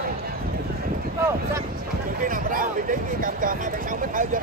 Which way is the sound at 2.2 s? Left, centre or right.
Right.